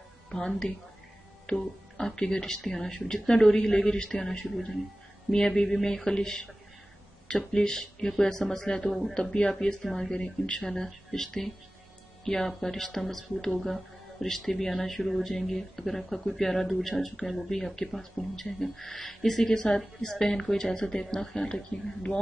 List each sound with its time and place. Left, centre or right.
0.3 s speech: centre